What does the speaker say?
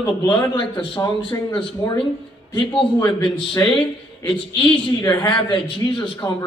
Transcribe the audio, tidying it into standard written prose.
The blood, like the song sang this morning, people who have been saved, it's easy to have that Jesus conversation.